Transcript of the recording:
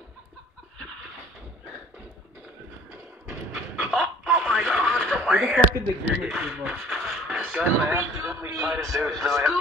Oh my god! Where the fuck did the gamer give up? Guys, I accidentally tied a noose. Now I have